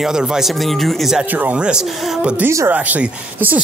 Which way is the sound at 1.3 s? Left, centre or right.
Right.